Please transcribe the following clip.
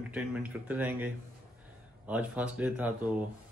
Entertainment करते रहेंगे। आज फर्स्ट डे था तो।